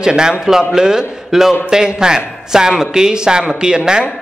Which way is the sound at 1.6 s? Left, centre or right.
Centre.